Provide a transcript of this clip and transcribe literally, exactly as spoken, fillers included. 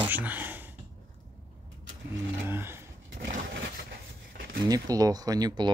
Можно. Да. Неплохо, неплохо.